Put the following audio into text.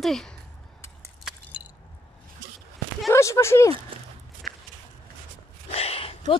Ты. Короче, пошли.